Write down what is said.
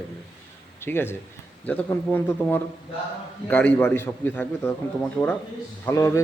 ঠিক আছে? যতক্ষণ পর্যন্ত তোমার গাড়ি বাড়ি সব কিছু থাকবে ততক্ষণ তোমাকে ওরা ভালোভাবে।